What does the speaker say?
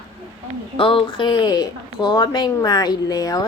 โอเค คอแม่งมาอีกแล้ว